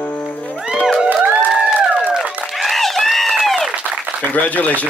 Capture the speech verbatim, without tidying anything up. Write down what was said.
Congratulations.